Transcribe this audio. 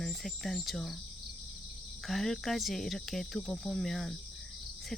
색단초 가을까지 이렇게 두고 보면.